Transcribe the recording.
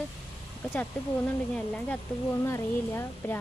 ഒക്കെ ചത്തു പോകുന്നുണ്ട്. ഞാൻ എല്ലാം ചത്തു പോകുമെന്ന് അറിയില്ല.